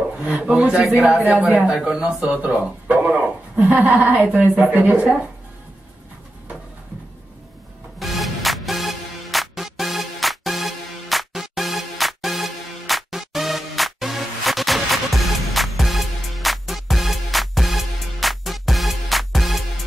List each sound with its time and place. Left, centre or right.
0.2 s speech: centre
8.0 s music: centre